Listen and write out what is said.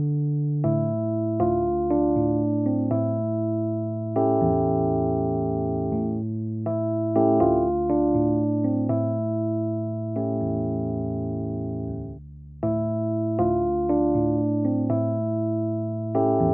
(no speech)